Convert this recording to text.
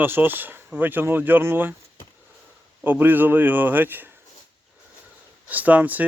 Насос витягнули, дьорнули, обрізали його геть. Станції.